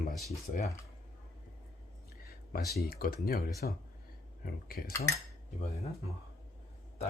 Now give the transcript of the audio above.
맛이 있어야 맛이 있거든요. 그래서 이렇게 해서 이번에는 뭐.